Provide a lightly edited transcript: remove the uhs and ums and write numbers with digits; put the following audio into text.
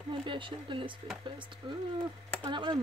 Maybe I should have done this bit first. Ooh, I don't want to.